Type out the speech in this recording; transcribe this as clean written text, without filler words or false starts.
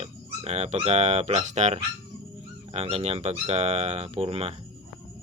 Pagka-plaster ang kanyang pagka-porma.